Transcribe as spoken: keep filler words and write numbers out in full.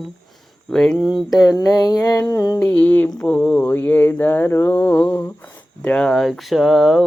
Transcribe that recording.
వెంటనే ఎండిపోయెదరు. ద్రాక్ష.